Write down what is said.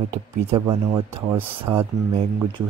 तो पिज़्ज़ा बना हुआ था और साथ में मैंगो जूस।